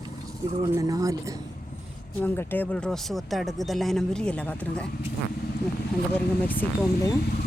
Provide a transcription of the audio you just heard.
இது ஒன்று 4. அங்கே டேபிள் ரோஸ் ஒத்த அடுக்கு இதெல்லாம் என்ன விரியலை பார்த்துருங்க. அங்கே பாருங்கள் மெக்சிகோம்லேயும்.